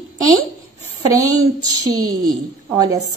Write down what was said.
em frente. Olha só.